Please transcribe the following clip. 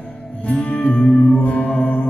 You are.